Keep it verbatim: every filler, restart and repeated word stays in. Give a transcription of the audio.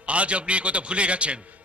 আজ আপনি এই কথা ভুলে গেছেন।